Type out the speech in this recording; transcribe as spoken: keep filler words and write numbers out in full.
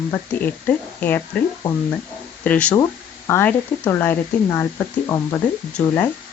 അമ്പത്തി എട്ട് ഏപ്രിൽ ഒന്ന്, തൃശ്ശൂർ ആയിരത്തി തൊള്ളായിരത്തി നാൽപ്പത്തി ഒമ്പത് ജൂലൈ.